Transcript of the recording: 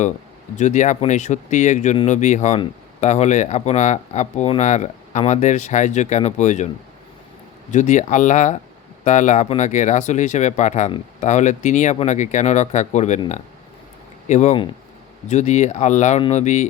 যদি আপনি সত্যিই একজন নবী হন, তাহলে আপনার আমাদের সাহায্য কেন প্রয়োজন? যদি আল্লাহ তাআলা আপনাকে রাসূল হিসেবে পাঠান, তাহলে তিনি আপনাকে কেন রক্ষা করবেন না? এবং যদি আল্লাহর নবী।